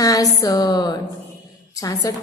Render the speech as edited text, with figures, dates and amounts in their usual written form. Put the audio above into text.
66. 66.